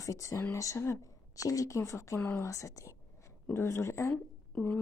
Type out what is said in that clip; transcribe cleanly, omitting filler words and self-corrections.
في تفهمنا شباب، هادشي اللي كاين في القيمة الوسيطيه. ندوزو الآن.